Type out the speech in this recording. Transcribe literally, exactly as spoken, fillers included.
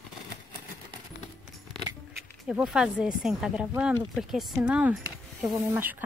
Eu vou fazer sem tá gravando, porque senão eu vou me machucar.